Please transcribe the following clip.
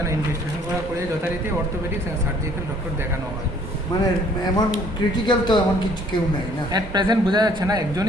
Investigation করা করে যথারীতি orthopaedics and surgical doctor দেখানো হয়। মানে এমন ক্রিটিক্যাল তো এমন কিছু কেউ নাই না? অ্যাট প্রেজেন্ট বোঝা যাচ্ছে না, একজনই।